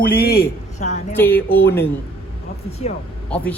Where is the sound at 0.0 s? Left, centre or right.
Left.